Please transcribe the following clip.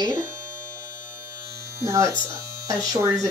Now it's as short as it